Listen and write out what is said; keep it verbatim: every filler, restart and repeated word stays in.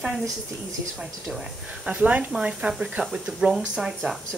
Found this is the easiest way to do it. I've lined my fabric up with the wrong sides up, so